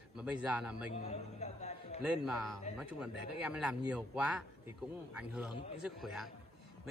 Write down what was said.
Mà bây giờ là mình lên mà nói chung là để các em làm nhiều quá thì cũng ảnh hưởng đến sức khỏe.